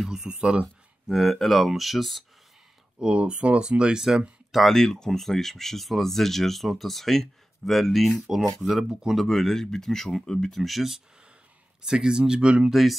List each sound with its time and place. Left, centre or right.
0.0 s speech: centre
1.0 s speech: centre
3.0 s speech: right
4.5 s speech: centre
4.7 s speech: centre
10.5 s speech: centre
11.8 s speech: centre